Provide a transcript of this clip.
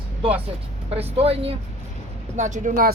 Досить пристойні. Значить, у нас.